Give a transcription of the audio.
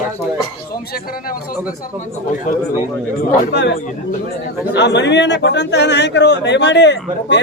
ಆ ಮನವಿಯನ್ನ ಕೊಟ್ಟಂತಹ ನಾಯಕರು ದಯಮಾಡಿ.